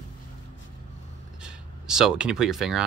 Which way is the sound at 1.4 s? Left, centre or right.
Centre.